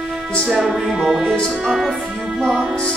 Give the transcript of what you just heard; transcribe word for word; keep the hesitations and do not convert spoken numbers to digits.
The San Remo is up a few blocks.